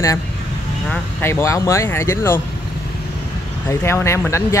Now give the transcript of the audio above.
Anh em. Đó, thay bộ áo mới 209 luôn. Thì theo anh em mình đánh giá.